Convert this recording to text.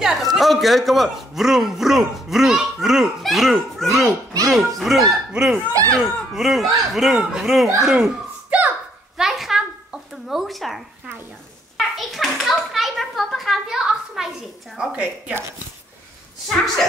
Oké, kom maar. Vroom, vroom, vroom, vroom, vroom, vroom, vroom, vroom, vroom, vroom, vroom, vroom, vroom, vroom. Stop! Wij gaan op de motor rijden. Maar ik ga zelf rijden, maar papa gaat wel achter mij zitten. Oké, ja. Succes!